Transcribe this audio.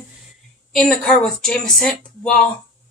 In the car with Jameson while.